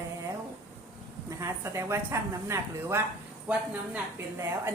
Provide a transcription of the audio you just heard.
แล้ว นะคะแสดงว่าชั่งน้ำหนักหรือว่าวัดน้ำหนักเป็นแล้ว